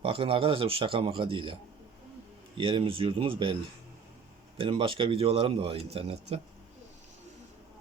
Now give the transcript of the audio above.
Bakın arkadaşlar, bu şaka maka değil ya. Yerimiz yurdumuz belli. Benim başka videolarım da var internette.